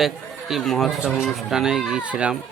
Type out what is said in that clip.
একটি মহোৎসব অনুষ্ঠানে গিয়েছিলাম।